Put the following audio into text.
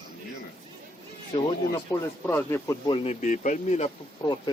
Сьогодні на полі справжній футбольний бій. Пальміра проти.